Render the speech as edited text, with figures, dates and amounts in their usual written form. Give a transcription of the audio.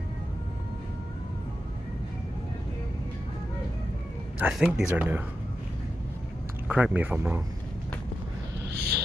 I think these are new. Correct me if I'm wrong.